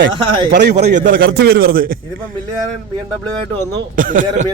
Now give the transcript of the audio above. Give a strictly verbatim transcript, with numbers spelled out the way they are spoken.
പറയൂ പറയൂ, എന്താണ് കറക്റ്റ് പേര് പറഞ്ഞത്? ഇതിപ്പം മില്ലുകാരൻ B M W ആയിട്ട് വന്നു. മില്ലുകാരൻ.